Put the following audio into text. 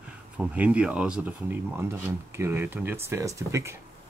vom Handy aus oder von jedem anderen Gerät. Und jetzt der erste Blick.